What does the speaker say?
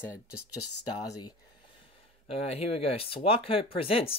Said, just Stasi. Alright, here we go. Swarco presents